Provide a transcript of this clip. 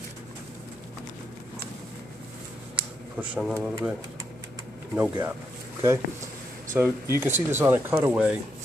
Push on that a little bit. No gap. Okay? So you can see this on a cutaway.